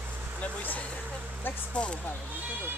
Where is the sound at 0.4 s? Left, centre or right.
Left.